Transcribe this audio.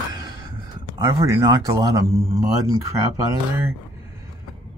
I've already knocked a lot of mud and crap out of there.